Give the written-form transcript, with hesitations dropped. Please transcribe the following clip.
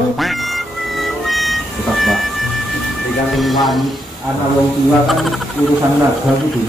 Tetap, Pak. Dikasih wani anak wong tua kan urusan naga kudu.